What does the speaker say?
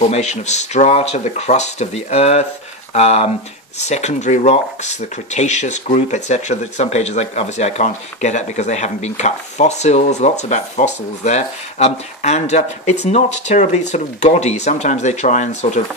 Formation of strata, the crust of the earth, secondary rocks, the Cretaceous group, etc. That some pages, like obviously I can't get at because they haven't been cut. Fossils, lots about fossils there. And it's not terribly sort of gaudy. Sometimes they try and sort of